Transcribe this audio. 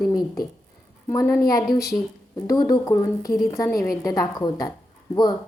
मिळते. म्हणून या दिवशी दूध उकळून खिरीचा नैवेद्य दाखवतात व.